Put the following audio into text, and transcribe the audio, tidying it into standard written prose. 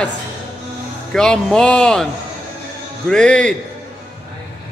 Come on. Great.